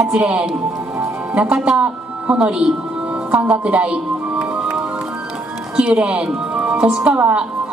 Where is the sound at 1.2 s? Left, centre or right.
Right.